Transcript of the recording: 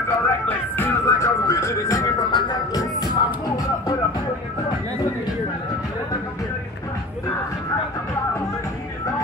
Reckless, feels like a rigid is hanging from my necklace. I pulled up with a million. Less than a year.